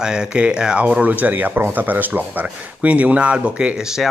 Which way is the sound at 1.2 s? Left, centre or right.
Right.